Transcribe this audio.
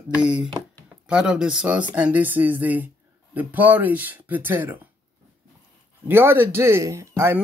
The part of the sauce, and this is the porridge potato. The other day, I